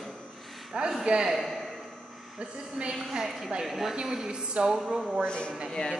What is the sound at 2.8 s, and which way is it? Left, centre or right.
A woman's voice, centre.